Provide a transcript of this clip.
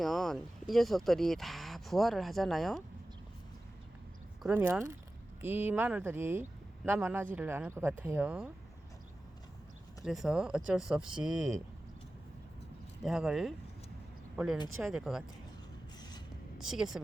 이 녀석들이 다 부화를 하잖아요. 그러면 이 마늘들이 남아나지를 않을 것 같아요. 그래서 어쩔 수 없이 약을 원래는 쳐야 될 것 같아요. 치겠습니다.